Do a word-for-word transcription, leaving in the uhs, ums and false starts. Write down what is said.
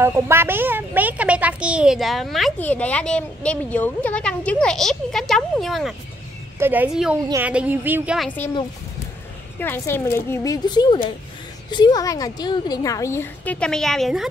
Còn ba bé bé cái beta kia để máy kia để đem đem dưỡng cho nó căng trứng rồi ép cá trống nha bạn ạ. Rồi để vô nhà để review cho bạn xem luôn. Các bạn xem mình để review chút xíu để chút xíu các bạn à, chứ cái điện thoại cái camera bây giờ nó hết.